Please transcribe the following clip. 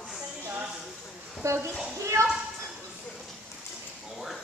Bogey, heel. Forward.